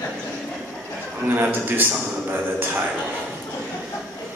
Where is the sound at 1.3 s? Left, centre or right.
Right.